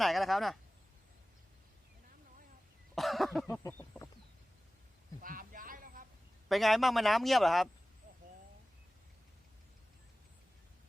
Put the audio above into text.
ไหนกันนะครับน่ะ เป็นไงบ้างมาน้ำเงียบเหรอครับ โอ้โห